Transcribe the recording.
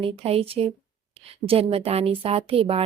થાય છે. જન્મતાની સાથે બાળ.